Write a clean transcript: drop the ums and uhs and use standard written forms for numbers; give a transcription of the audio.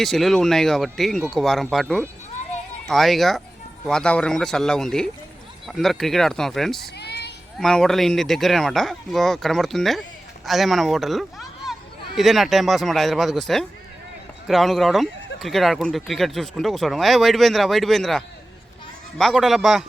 సెలవులు ఉన్నాయి కాబట్టి ఇంకొక వారం పాటు హాయిగా వాతావరణం కూడా చల్లగా ఉంది. అందరు క్రికెట్ ఆడుతున్నారు ఫ్రెండ్స్. మన హోటల్ ఇంటి దగ్గరే అనమాట. ఇంకో కనబడుతుంది అదే మన హోటల్. ఇదే నా టైం పాస్ అనమాట. హైదరాబాద్కి వస్తే గ్రౌండ్కి రావడం, క్రికెట్ ఆడుకుంటూ క్రికెట్ చూసుకుంటూ కూర్చోవడం. ఏ వైట్ పోయిందిరా, వైట్ పోయిందిరా, బాగా కొట్టాలబ్బా.